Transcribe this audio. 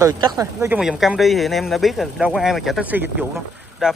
Từ chất thôi. Nói chung là dòng Camry thì anh em đã biết là đâu có ai mà chạy taxi dịch vụ đâu. Đa.